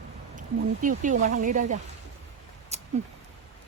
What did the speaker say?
หมุนติ้วติ้วมาทางนี้ได้จ้ะ